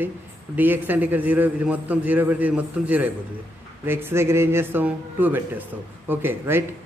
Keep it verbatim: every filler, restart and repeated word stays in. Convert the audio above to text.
Dx అంటే ఇక్కడ zero, ఇది మొత్తం జీరో పెడితే ఇది మొత్తం జీరో అయిపోతుంది. ఇప్పుడు ఎక్స్ దగ్గర ఏం చేస్తాం? టూ పెట్టేస్తాం. Okay, right.